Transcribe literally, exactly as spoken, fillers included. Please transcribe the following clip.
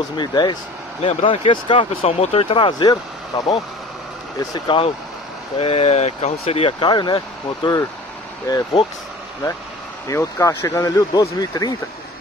dois mil e dez. Lembrando que esse carro, pessoal, motor traseiro, tá bom? Esse carro é carroceria Caio, né? Motor é, Volks, né? Tem outro carro chegando ali, o doze mil e trinta.